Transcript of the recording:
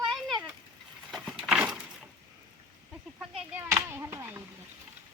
હોય ને પછી ફગાઈ દેવાનો હોય હલવાઈ એટલે.